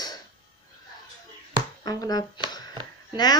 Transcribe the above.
I'm gonna now.